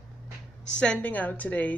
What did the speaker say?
Sending out today.